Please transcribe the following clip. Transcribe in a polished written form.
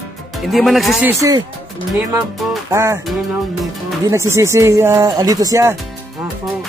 Hindi man nagsisisi. Hindi man po. Ah, Hindi po. hindi nagsisisi. Andito siya. Opo.